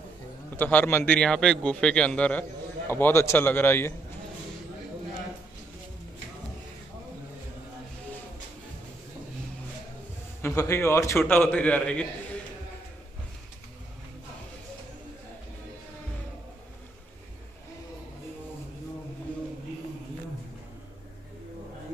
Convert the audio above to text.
तो हर मंदिर यहाँ पे गुफे के अंदर है और बहुत अच्छा लग रहा है ये। भाई और छोटा होते जा रहा है ये।